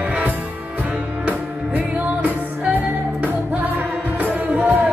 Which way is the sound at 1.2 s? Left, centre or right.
Right.